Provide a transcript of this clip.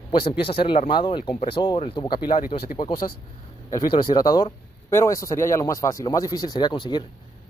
Pues empieza a hacer el armado, el compresor, el tubo capilar y todo ese tipo de cosas, el filtro deshidratador, pero eso sería ya lo más fácil. Lo más difícil sería conseguir